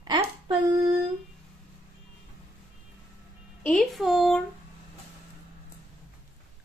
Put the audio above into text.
Apple. A for.